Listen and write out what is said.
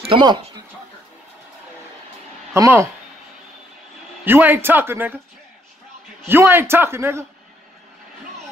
Come on. Come on. You ain't Tucker, nigga. You ain't Tucker, nigga.